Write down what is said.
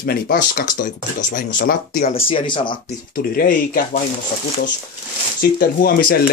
Meni paskaksi toi, kun putos vahingossa lattialle, sienisalaatti, tuli reikä, vahingossa putos. Sitten huomiselle.